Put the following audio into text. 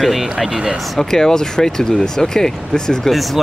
I do this. Okay, I was afraid to do this. Okay, this is good. This is what